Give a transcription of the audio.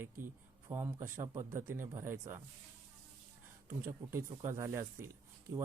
की फॉर्म कशा पद्धतीने भरायचा, तुमच्या कुठे चुका झाल्या असतील किंवा.